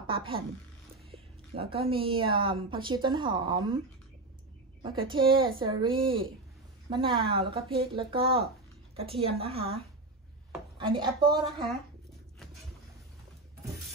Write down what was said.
ปลาแผ่น แล้วก็มีผักชีต้นหอม มะเขือเทศ celery มะนาว แล้วก็พริก แล้วก็กระเทียมนะคะ อันนี้แอปเปิลนะคะ